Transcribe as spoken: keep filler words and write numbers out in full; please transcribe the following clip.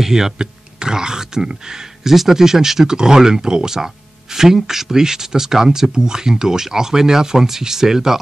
Her betrachten. Es ist natürlich ein Stück Rollenprosa. Fink spricht das ganze Buch hindurch, auch wenn er von sich selber